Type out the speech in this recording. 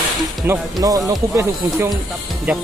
No cumple su función.